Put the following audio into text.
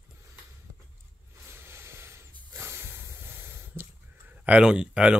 I don't